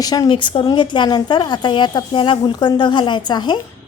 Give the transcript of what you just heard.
मिश्रण मिक्स करून घेतल्यानंतर आता यात आपल्याला गुलकंद घालायचा आहे.